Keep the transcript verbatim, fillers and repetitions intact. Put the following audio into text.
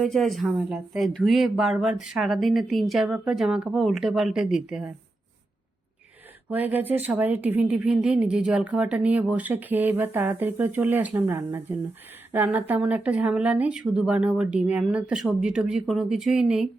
হয়ে যায় ঝামেলা, তাই ধুয়ে বারবার সারাদিনে তিন চারবার করে জামা কাপড় উল্টে পাল্টে দিতে হয়। হয়ে গেছে, সবাই টিফিন টিফিন দিয়ে নিজে জলখাবারটা নিয়ে বসে খেয়ে এবার তাড়াতাড়ি করে চলে আসলাম রান্নার জন্য। রান্নার তেমন একটা ঝামেলা নেই, শুধু বানাবো ডিম, এমন তো সবজি টবজি কোনো কিছুই নেই।